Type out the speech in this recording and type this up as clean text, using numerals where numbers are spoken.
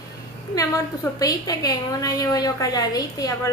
Mi amor, tú supiste que en una llego yo calladita y abro.